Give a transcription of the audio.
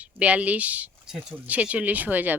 42, 46। 46 হয়ে যাবে।